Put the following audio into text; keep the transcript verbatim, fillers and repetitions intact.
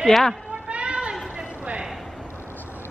Yeah. More balance this way.